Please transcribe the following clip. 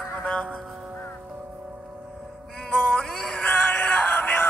못 날라면.